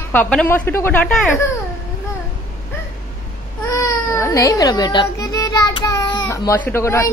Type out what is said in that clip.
पापा ने मॉस्किटो को डांटा है? नहीं मेरा बेटा, मॉस्किटो को डांटा।